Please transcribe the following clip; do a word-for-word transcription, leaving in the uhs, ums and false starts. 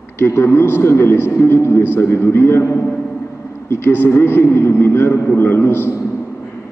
Que conozcan el espíritu de sabiduría y que se dejen iluminar por la luz.